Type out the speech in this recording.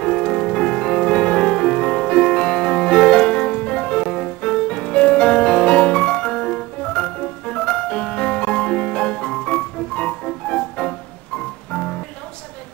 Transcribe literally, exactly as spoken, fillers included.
Kyllä on.